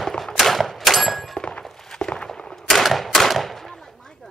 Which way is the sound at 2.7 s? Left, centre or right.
Centre.